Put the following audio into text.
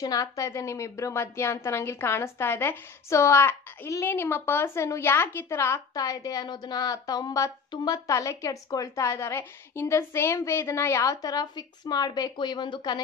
ಆಗ್ತಾ ಇದೆ ನಿಮ್ಮಿಬ್ರು ಮಧ್ಯ ಅಂತ ನಂಗೆ ಇಲ್ಲಿ ಕಾಣಿಸ್ತಾ ಇದೆ. ಸೊ ಇಲ್ಲಿ ನಿಮ್ಮ ಪರ್ಸನ್ ಯಾಕೆ ಈ ತರ ಆಗ್ತಾ ಇದೆ ಅನ್ನೋದನ್ನ ತುಂಬಾ ತುಂಬಾ ತಲೆ ಕೆಡ್ಸ್ಕೊಳ್ತಾ ಇದ್ದಾರೆ. ಇನ್ the same way ಇದನ್ನ ಯಾವ ತರ ಫಿಕ್ಸ್ ಮಾಡಬೇಕು ಈ ಒಂದು.